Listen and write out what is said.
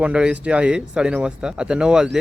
कोंडाळे ST आहे 9:30 वाजता, आता 9 वाजले.